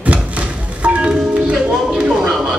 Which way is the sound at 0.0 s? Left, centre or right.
Right.